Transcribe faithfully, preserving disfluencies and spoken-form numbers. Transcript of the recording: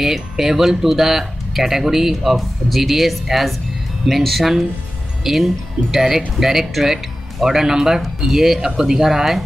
Payable to the category of G D S as mention in direct directorate order number, ये आपको दिखा रहा है।